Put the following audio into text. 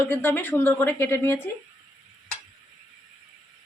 কিন্তু আমি সুন্দর করে কেটে নিয়েছি।